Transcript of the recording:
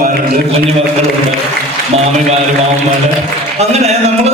കുഞ്ഞു മക്കളുണ്ട്, മാമിമാര്, മാമന്മാര്, അങ്ങനെ നമ്മൾ.